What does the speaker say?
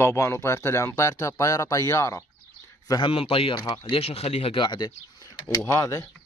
ضوبان وطيرته، لأن طيرته طيره طيارة، فهم نطيرها، ليش نخليها قاعدة؟ وهذا.